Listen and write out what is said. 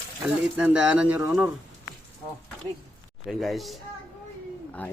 Ang liit ng daanan, Your Honor. Oh, big. Yan guys.